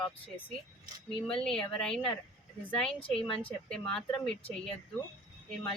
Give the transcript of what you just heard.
Jobs చేసి మిమ్మల్ని ఎవరైనా రిజైన్ చేయమని చెప్తే మాత్రం మీరు చెయ్యొద్దు. నేను మళ్ళీ.